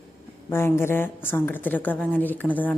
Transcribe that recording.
ഭയങ്കര സങ്കടത്തിലൊക്കെ അങ്ങനെ ഇരിക്കണത്.